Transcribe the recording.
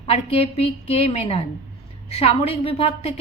আর KPK Menon. সামরিক বিভাগ থেকে।